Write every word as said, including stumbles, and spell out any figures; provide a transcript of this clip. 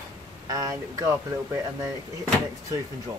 and it will go up a little bit and then it hit the next tooth and drop.